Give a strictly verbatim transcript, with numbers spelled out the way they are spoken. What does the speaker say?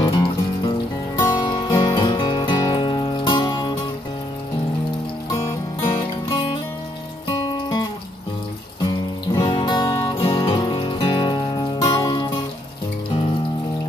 (no speech)